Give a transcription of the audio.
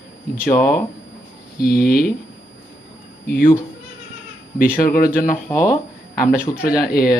জ, ইয়ে, ইউ. বিসর্গের জন্য হ, আমরা সূত্র।